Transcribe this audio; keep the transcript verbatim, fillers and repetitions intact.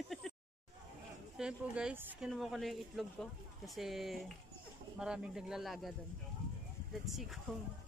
So yun po guys, kinuha ko na yung itlog ko kasi maraming naglalaga doon. Let's see kung